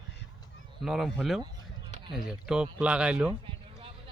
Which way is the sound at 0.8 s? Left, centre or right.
Centre.